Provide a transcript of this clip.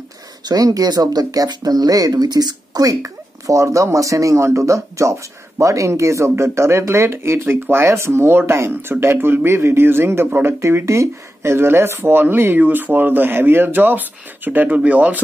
So in case of the capstan lathe, which is quick for the machining onto the jobs, but in case of the turret lathe, it requires more time. So that will be reducing the productivity as well as for only use for the heavier jobs. So that will be also